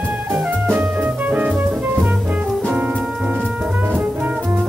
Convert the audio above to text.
(no speech)